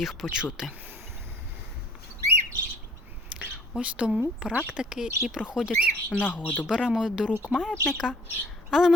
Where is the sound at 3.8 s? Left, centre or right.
Centre.